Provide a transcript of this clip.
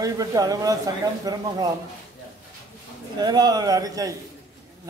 ஓய்வு பெற்ற அலுவலர் சங்கம் திருமங்கலம் செயலாளர் அறிக்கை.